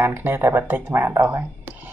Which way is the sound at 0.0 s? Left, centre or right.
Right.